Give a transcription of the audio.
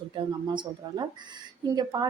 சொல்லிட்டு அவங்க அம்மா சொல்கிறாங்க. இங்கே.